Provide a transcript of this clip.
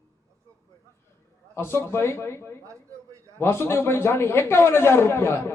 અશોકભાઈ વાસુદેવભાઈ જાની 51,000 રૂપિયા.